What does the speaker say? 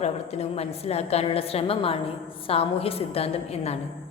പ്രവർത്തനവും മനസ്സിലാക്കാനുള്ള ശ്രമമാണ് സാമൂഹ്യ സിദ്ധാന്തം എന്നാണ്.